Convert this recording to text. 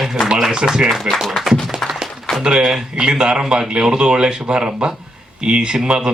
ಬಹಳ ಯಶಸ್ವಿ ಆಗಬೇಕು ಅಂತ. ಅಂದ್ರೆ ಇಲ್ಲಿಂದ ಆರಂಭ ಆಗಲಿ, ಅವ್ರದ್ದು ಒಳ್ಳೆ ಶುಭಾರಂಭ ಈ ಸಿನಿಮಾದ.